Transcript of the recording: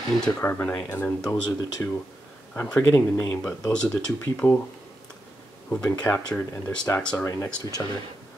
into Karbonite, and then those are the two, I'm forgetting the name, but those are the two people who've been captured, and their stacks are right next to each other.